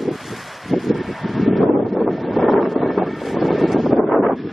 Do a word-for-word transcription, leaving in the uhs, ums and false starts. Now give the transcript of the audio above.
(no speech)